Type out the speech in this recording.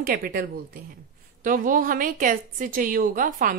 Capital बोलते हैं। तो वो हमें कैसे चाहिए होगा?